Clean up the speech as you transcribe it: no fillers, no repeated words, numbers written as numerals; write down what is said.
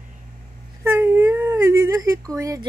Ay, hindi na si Kuya.